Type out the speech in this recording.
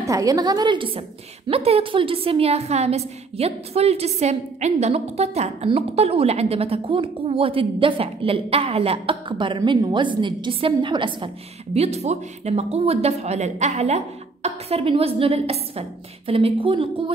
متى ينغمر الجسم؟ متى يطفو الجسم يا خامس؟ يطفو الجسم عند نقطتان. النقطة الأولى عندما تكون قوة الدفع للأعلى أكبر من وزن الجسم نحو الأسفل. بيطفو لما قوة دفعه للأعلى أكثر من وزنه للأسفل، فلما يكون القوة